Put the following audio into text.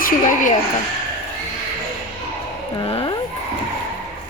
Человека. Так.